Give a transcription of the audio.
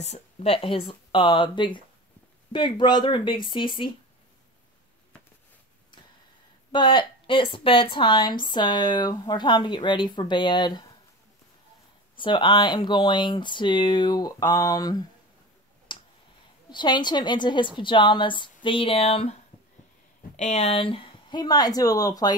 His big brother and big Cece. But it's bedtime, so we're time to get ready for bed. So I am going to change him into his pajamas, feed him, and he might do a little play.